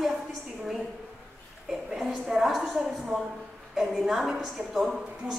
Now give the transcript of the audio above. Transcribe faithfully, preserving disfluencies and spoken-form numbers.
Αυτή τη στιγμή ένας τεράστιος αριθμός εν δυνάμει επισκεπτών που